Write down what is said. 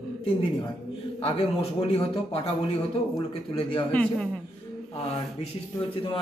3 দিনই হয়। আগে মোষ বলি হতো, পাঁঠা বলি হতো, ওগুলোকে তুলে দেওয়া হয়েছে। আর বিশিষ্ট হচ্ছে তোমার।